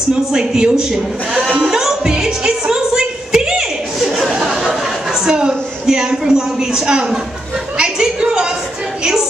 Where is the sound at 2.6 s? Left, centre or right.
Centre.